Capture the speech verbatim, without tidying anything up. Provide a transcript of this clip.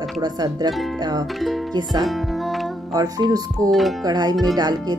थोड़ा सा अदरक के साथ, और फिर उसको कढ़ाई में डाल के।